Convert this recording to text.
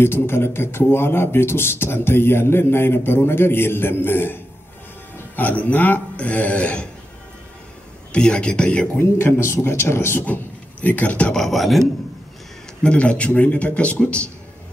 ቤቱን ከለቀክ በኋላ ቤት ውስጥ አንተ እያለ እና የነበረው ነገር የለም አሉና ጥያቄ ጠየቁኝ። ከነሱ ጋር ጨረስኩ። ይቅር ተባባልን። ምን ልላችሁ ነው ይህን የጠቀስኩት?